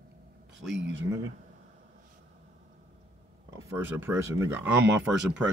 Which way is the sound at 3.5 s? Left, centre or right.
Centre.